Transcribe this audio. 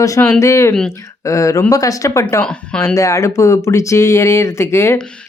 வருஷம் வந்து ரொம்ப கஷ்டப்பட்டோம் அந்த அடுப்பு பிடிச்சி எரியறதுக்கு.